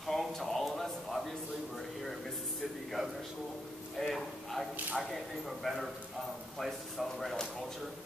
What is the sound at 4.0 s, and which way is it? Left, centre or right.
Speech, centre.